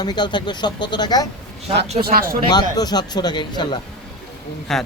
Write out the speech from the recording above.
আগামীকাল থাকবে সব কত টাকায়? 700 টাকা। মাত্র 700 টাকা ইনশাল্লাহ। হ্যাঁ।